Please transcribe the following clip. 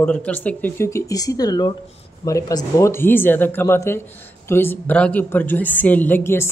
Order कर सकते हो, क्योंकि इसी तरह लॉट हमारे पास बहुत ही ज़्यादा कम आते हैं। तो इस ब्रा के ऊपर जो है सेल लग गया।